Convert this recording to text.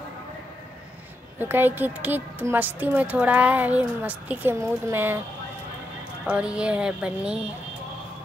तो क्या कित कित मस्ती में थोड़ा है, अभी मस्ती के मूड में है। और ये है बन्नी।